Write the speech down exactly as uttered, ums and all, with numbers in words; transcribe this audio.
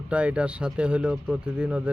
এটার সাথে হলো প্রতিদিন ওদের।